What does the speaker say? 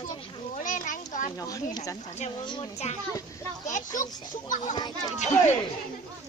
Cố lên anh Toàn. Nhỏ chắn chắn. Một chàng. Kết thúc.